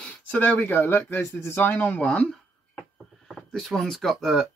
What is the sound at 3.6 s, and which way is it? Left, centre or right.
Speech, centre.